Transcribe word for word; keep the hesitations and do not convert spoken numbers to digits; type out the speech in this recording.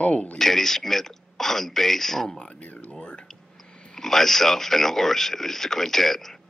Holy. Teddy Smith on bass. Oh, my dear Lord. Myself and Horace. It was the quintet.